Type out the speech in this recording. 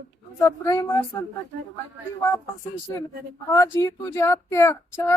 तुझं प्रेम असेल तर तू नक्की वापस येशील. आज ही तुझी आत्या.